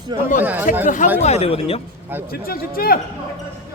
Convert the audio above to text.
한번 체크하고 가야 되거든요. 집중 집중.